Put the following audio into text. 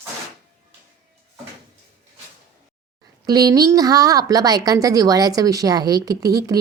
Cleaning हा आपला बायकांचा जिव्हाळ्याचा विषय आहे. कितीही.